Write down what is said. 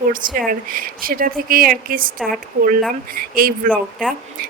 করছে, আর সেটা থেকেই আর কি স্টার্ট করলাম এই ব্লগটা।